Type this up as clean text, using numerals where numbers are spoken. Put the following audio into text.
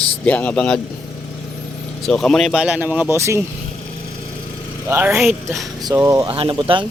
Diha nga bangag. So kamo na bahala na, mga bossing. Alright. So aha na butang.